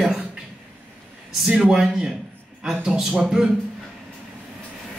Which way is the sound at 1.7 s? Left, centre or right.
Centre.